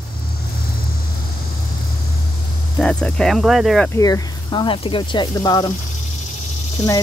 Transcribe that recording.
That's okay. I'm glad they're up here. I'll have to go check the bottom.